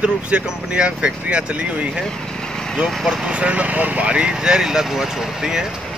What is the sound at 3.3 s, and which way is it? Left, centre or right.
Speech, right.